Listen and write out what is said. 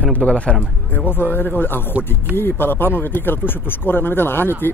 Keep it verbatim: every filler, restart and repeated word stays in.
που το καταφέραμε. Εγώ θα έλεγα αγχωτική παραπάνω, γιατί κρατούσε το σκορ ένα μηδέν άνετη.